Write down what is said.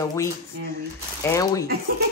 Weeks and weeks.